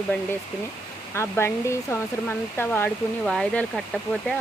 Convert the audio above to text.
బండి వేసుకుని. ఆ బండి సంవత్సరం అంతా వాడుకుని వాయిదాలు కట్టకపోతే.